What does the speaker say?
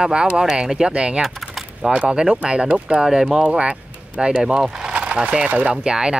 Báo báo đèn, nó chớp đèn nha. Rồi còn cái nút này là nút demo các bạn. Đây demo là xe tự động chạy nè.